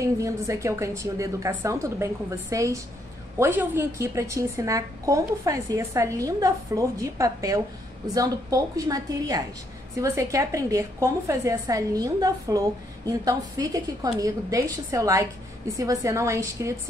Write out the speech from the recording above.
Bem-vindos aqui ao Cantinho da Educação, tudo bem com vocês? Hoje eu vim aqui para te ensinar como fazer essa linda flor de papel usando poucos materiais. Se você quer aprender como fazer essa linda flor, então fique aqui comigo, deixe o seu like e se você não é inscrito, se